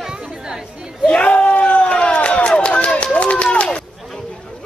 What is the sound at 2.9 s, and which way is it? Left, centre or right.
Run, left.